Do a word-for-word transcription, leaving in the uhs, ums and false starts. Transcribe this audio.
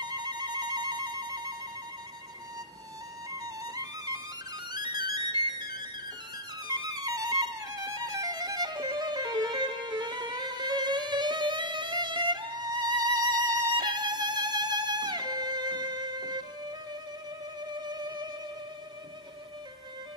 (no speech)